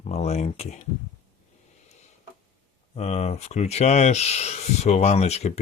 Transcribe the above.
Маленький. Включаєш, все, ванночка.